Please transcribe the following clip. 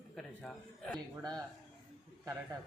ఒక్క నిమిషం. కూడా కరాటే.